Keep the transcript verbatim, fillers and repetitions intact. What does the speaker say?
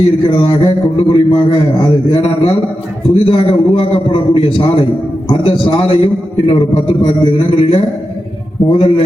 இருக்கிறதாக கொண்டு குழியுமாக அது. ஏனென்றால் புதிதாக உருவாக்கப்படக்கூடிய சாலை, அந்த சாலையும் இன்னொரு பத்து பதினைந்து தினங்களில் முதல்ல.